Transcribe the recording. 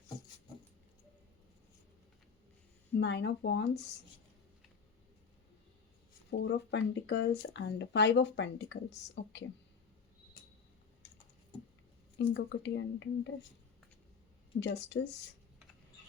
Nine of Wands, Four of Pentacles and Five of Pentacles. Okay, ఇంకొకటి ఏంటంటే justice.